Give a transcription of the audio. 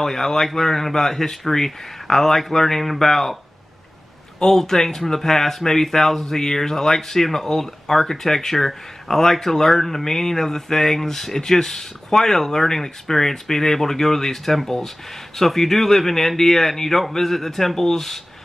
I like learning about history. I like learning about old things from the past, maybe thousands of years. I like seeing the old architecture. I like to learn the meaning of the things. It's just quite a learning experience being able to go to these temples. So if you do live in India and you don't visit the temples,